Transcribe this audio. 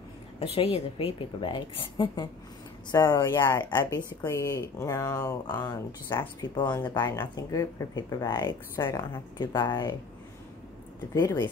I'll show you the free paper bags. So yeah, I basically now just ask people in the Buy Nothing group for paper bags so I don't have to buy the food waste.